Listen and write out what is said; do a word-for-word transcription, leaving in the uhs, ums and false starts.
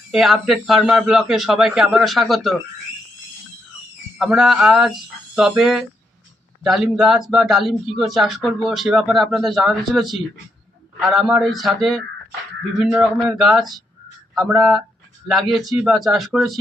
এই update farmer ব্লকে সবাইকে আবারও স্বাগত। আমরা আজ তবে ডালিম গাছ বা ডালিম কী করে চাষ করব সে ব্যাপারে আপনাদের জানাতে চলেছি। আর আমার এই ছাদে বিভিন্ন রকমের গাছ আমরা লাগিয়েছি বা চাষ করেছি।